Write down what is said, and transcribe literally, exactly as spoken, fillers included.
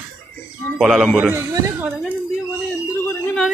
Kuala Lumpur. ഇവനെ കൊരങ്ങൻ എന്ത് ചെയ്യും മോനെ? എന്തൊരു കൊരങ്ങനാണ്.